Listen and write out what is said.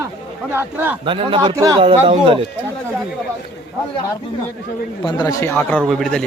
11. धान्यांना भरपूर बाजार डाऊन झाले. 1511 रुपये बीट झाली.